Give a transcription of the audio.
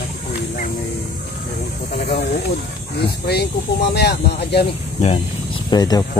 Ito po yun lang, meron po talagang uod. I-sprayin ko po mamaya, mga kajami. Yan, spray daw po.